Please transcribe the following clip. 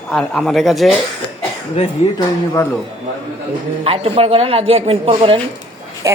আর আমাদের কাছে হিট হয়নি ভালো। আর একটু পর করেন, আর 2-1 মিনিট পর করেন।